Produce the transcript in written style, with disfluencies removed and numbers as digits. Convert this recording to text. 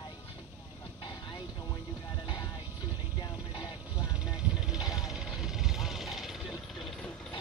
I ain't the one you gotta lie to. Lay down, relax, climax, let me guide you. Still a super.